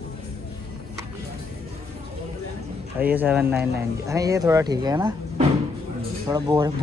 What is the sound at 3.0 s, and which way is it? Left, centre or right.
A man's voice, centre.